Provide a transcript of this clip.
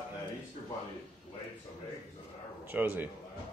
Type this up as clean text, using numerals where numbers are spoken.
That Easter Bunny laid some eggs in our room. Josie.